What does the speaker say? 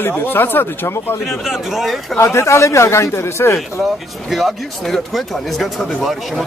საცადე ჩამოყალიბებ. დეტალები არ გაინტერესებთ? გაგიხსნე რა, თქვენთან ეს განცხადება არის.